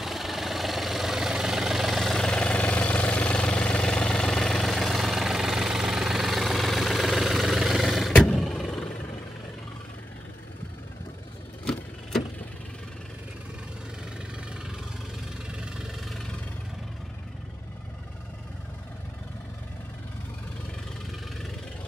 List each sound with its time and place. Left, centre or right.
0.0 s vehicle: centre